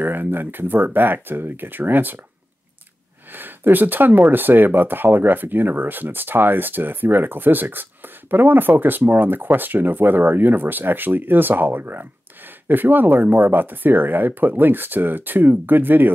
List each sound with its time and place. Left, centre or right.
0.0 s speech: right
3.3 s speech: right